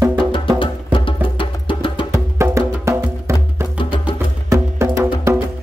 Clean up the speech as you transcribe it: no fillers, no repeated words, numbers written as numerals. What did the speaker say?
(no speech)